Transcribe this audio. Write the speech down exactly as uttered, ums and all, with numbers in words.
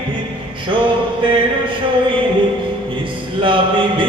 সত্যের সৈনিক ইসলামী।